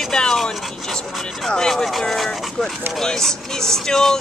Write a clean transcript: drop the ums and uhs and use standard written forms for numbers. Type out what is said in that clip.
Belle, and he just wanted to play with her. Good boy. He's still.